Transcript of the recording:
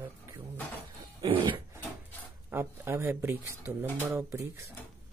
क्यों अब है ब्रिक्स, तो number of BRICS.